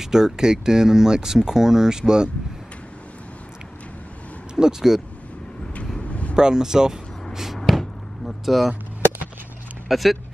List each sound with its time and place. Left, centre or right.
0.0 s speech: centre
4.6 s speech: centre
5.9 s vehicle: left
6.3 s speech: centre
7.7 s a sound: centre
8.3 s vehicle: centre
9.8 s speech: centre